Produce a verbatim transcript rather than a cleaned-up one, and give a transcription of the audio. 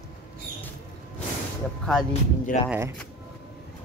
अब खाली पिंजरा है।